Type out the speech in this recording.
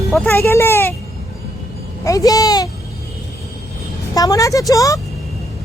কোথায় গেলে? এই যে, কেমন আছে চোখ?